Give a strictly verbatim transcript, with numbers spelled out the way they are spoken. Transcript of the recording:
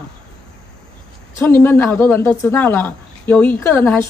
村里面的好多人都知道了，有一个人还。